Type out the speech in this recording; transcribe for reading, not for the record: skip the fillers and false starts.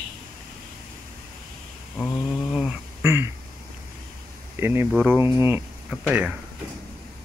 Oh, ini burung apa ya?